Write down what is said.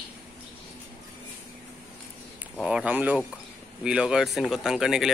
और हम लोग व्लॉगर्स इनको तंग करने के लिए।